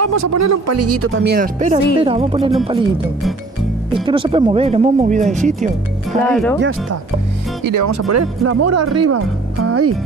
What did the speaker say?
Vamos a ponerle un palillito también. Espera, espera, vamos a ponerle un palillito. Es que no se puede mover, hemos movido de sitio. Claro. Ahí, ya está. Y le vamos a poner la mora arriba. Ahí.